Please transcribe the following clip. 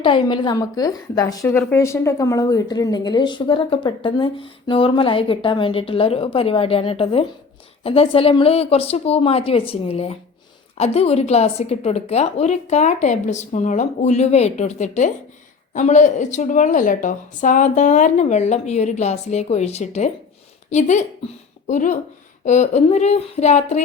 ടൈമിൽ നമുക്ക് ഷുഗർ പേഷ്യന്റൊക്കെ നമ്മളെ വീട്ടിലുണ്ടെങ്കിൽ ഷുഗറൊക്കെ പെട്ടെന്ന് നോർമലായി കിട്ടാൻ വേണ്ടിയിട്ടുള്ള ഒരു പരിപാടിയാണ് കേട്ടത്. എന്താ വെച്ചാൽ നമ്മൾ കുറച്ച് പൂ മാറ്റി വെച്ചിരുന്നില്ലേ, അത് ഒരു ഗ്ലാസ്സിൽ ഇട്ട് കൊടുക്കുക. ഒരു 1/4 ടേബിൾ സ്പൂണോളം ഉലുവ ഇട്ട് കൊടുത്തിട്ട് നമ്മൾ ചുടുവെള്ളമല്ല കേട്ടോ, സാധാരണ വെള്ളം ഈ ഒരു ഗ്ലാസ്സിലേക്ക് ഒഴിച്ചിട്ട് ഇത് ഒന്നൊരു രാത്രി.